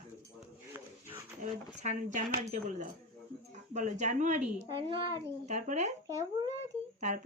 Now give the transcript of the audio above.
এবার জানুয়ারিটা বলে দাও, বলো জানুয়ারি। জানুয়ারি। তারপরে? ফেব্রুয়ারি। তারপর।